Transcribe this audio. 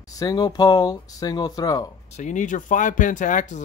Single pole, single throw. So you need your 5-pin to act as a